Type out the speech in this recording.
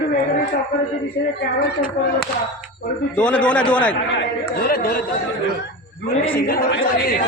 दोन दोन आहेत, दोन आहेत.